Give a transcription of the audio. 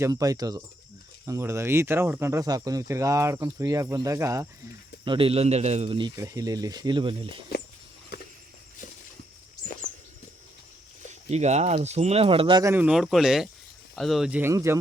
Jump ಆಯಿತು ಅದು. ಹಂಗೆ ಹೊಡೆದಾಗ ಈ ಥರ ಹೊಡ್ಕೊಂಡ್ರೆ ಸಾಕು. ನೀವು ತಿರ್ಗಾಡ್ಕೊಂಡು ಫ್ರೀಯಾಗಿ ಬಂದಾಗ ನೋಡಿ, ಇಲ್ಲೊಂದೆರಡು ಬನ್ನಿ ಈ ಕಡೆ, ಇಲ್ಲಿ ಇಲ್ಲಿ ಇಲ್ಲಿ ಬನ್ನಿ ಇಲ್ಲಿ. ಈಗ ಅದು ಸುಮ್ಮನೆ ಹೊಡೆದಾಗ ನೀವು ನೋಡ್ಕೊಳ್ಳಿ, ಅದು ಹೆಂಗೆ ಜಂಪ್.